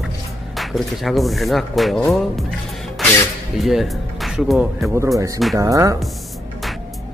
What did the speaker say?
그렇게 작업을 해놨고요. 네, 이제 출고해 보도록 하겠습니다.